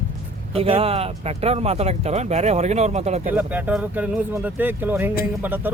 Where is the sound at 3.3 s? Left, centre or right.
Centre.